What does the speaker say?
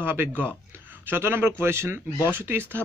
হবে গ। 17 নম্বর কোয়েশ্চেন, বসতি।